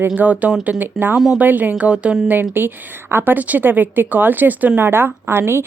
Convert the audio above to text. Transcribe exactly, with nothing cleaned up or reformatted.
Ring అవుతూ ఉంటుంది. నా మొబైల్ రింగ్ అవుతుందేంటి, అపరిచిత వ్యక్తి కాల్ చేస్తున్నాడా అని.